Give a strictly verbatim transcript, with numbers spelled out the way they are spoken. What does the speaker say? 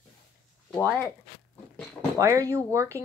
What? Why are you working?